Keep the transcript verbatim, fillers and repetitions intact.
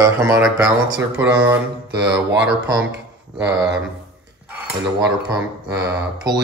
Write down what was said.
Harmonic balancer put on, the water pump, um, and the water pump uh, pulley.